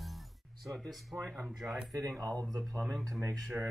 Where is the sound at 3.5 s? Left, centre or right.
Right.